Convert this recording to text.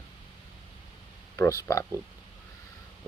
Pro SPAK-ut.